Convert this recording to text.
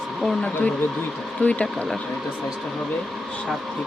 ওড়না হবে দুইটা। দুইটা কালার। আর এটা সাইজটা হবে 7 ফিট।